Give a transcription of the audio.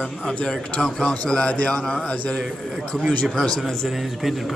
Of their town council, the honour as a community person, as an independent person.